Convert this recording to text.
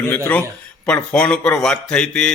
મિત્રો, પણ ફોન ઉપર વાત થઈ હતી.